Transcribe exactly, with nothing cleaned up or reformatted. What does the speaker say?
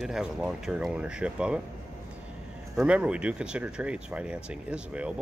Did have a long-term ownership of it. Remember, we do consider trades. Financing is available.